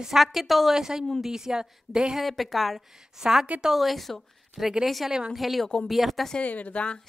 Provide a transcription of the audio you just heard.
Saque toda esa inmundicia, deje de pecar, saque todo eso, regrese al Evangelio, conviértase de verdad.